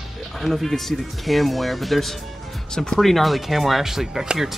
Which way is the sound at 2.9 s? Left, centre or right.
Centre.